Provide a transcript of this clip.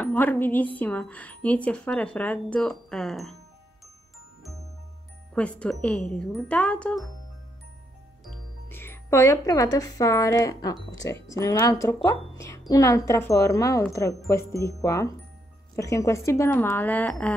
Morbidissima, inizia a fare freddo. Questo è il risultato. Poi ho provato a fare, ah, ok, ce n'è un altro qua, un'altra forma oltre a questi di qua, perché in questi bene o male.